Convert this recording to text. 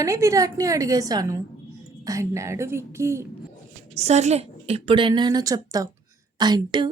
విరాట్ని అడిగేశాను అన్నాడు విక్కీ. సర్లే, ఎప్పుడైనా చెప్తావు అంటూ.